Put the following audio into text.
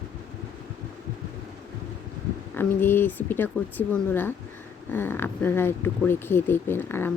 আমি যে রেসিপিটা করছি বন্ধুরা, আপনারা একটু করে খেয়ে দেখবেন। আর।